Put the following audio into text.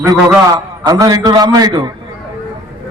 మీకు ఒక అందరు ఇంటూ రమ్మ ఇటు.